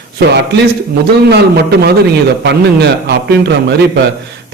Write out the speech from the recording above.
So at least முதல் நாள் மட்டுமாவது நீங்க இதை பண்ணுங்க அப்படின்ற மாதிரி இப்ப.